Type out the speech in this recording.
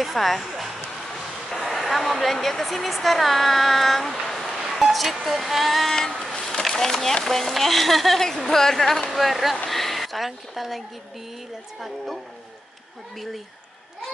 Kita mau belanja ke sini sekarang. Puji Tuhan, banyak-banyak barang-barang. Sekarang kita lagi di lihat sepatu buat Billy.